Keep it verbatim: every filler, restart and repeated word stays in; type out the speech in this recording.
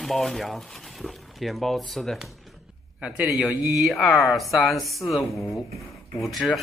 猫粮，给猫吃的。啊，这里有一二三四五五只。